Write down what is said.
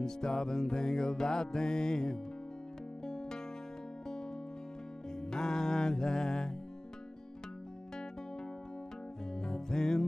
Stop and think about them in my life. I love them.